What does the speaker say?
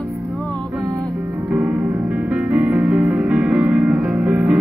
Nobody.